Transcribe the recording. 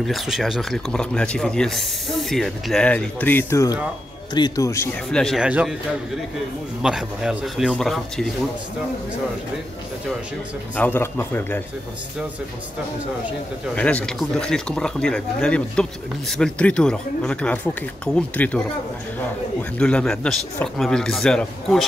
اللي خصو شي حاجة نخلي لكم الرقم الهاتفي ديال السي عبد العالي traiteur شي حفلة شي حاجة مرحبا. يلا خليهم رقم التليفون. 6 25 23 0. عاود الرقم أخويا عبد العالي. 06 06 25 23. علاش قلت لكم خليت لكم الرقم ديال عبد العالي بالضبط بالنسبة لل traiteur، أنا كنعرفو كيقوم ال traiteur، والحمد لله ما عندناش فرق ما بين الجزاره كلشي.